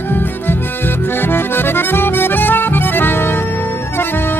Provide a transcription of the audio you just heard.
(no speech)